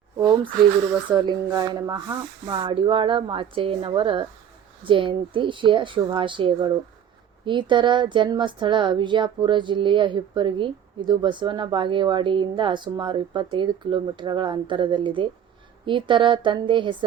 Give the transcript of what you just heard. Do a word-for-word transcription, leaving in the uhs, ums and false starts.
ಓಂ ಶ್ರೀ ಗುರು ಬಸವಲಿಂಗಾಯ ನಮಃ. ಮಡಿವಾಳ ಮಾಚಯ್ಯನವರ ಜಯಂತಿ ಶುಭಾಶಯಗಳು. ಈತರ ಜನ್ಮಸ್ಥಳ ವಿಜಯಪುರ ಜಿಲ್ಲೆಯ ಹಿಪ್ಪರಗಿ. ಇದು ಬಸವನ ಬಾಗೇವಾಡಿಯಿಂದ ಸುಮಾರು ಇಪ್ಪತ್ತೈದು ಕಿಲೋಮೀಟರ್ಗಳ ಅಂತರದಲ್ಲಿದೆ. ಈತರ ತಂದೆ ಹೆಸರು.